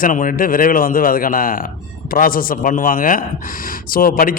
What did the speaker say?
பண்ணிவிட்டு விரைவில் வந்து அதுக்கான ப்ராசஸை பண்ணுவாங்க. ஸோ படிக்க.